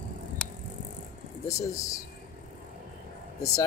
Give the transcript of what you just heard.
This is the